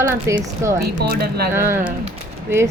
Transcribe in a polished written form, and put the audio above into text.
అంత వేసుకోవాలి. Tea powder లాగా. వేసి.